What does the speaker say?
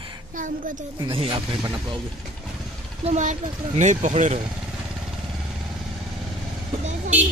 हमको तो नहीं, आप नहीं बना पाओगे। नहीं, पकड़े रहो।